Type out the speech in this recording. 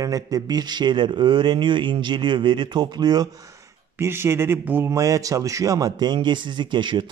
İnternette bir şeyler öğreniyor, inceliyor, veri topluyor. Bir şeyleri bulmaya çalışıyor ama dengesizlik yaşıyor.